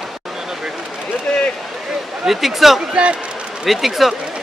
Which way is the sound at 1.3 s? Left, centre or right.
Centre.